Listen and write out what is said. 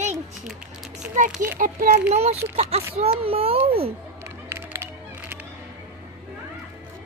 Gente, isso daqui é pra não machucar a sua mão.